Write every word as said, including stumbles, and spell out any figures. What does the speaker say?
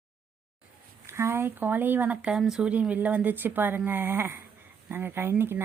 Hi, காலை வணக்கம். சூரியன் வெளில வந்துச்சு பாருங்கள். நாங்கள் கழனிக்கு.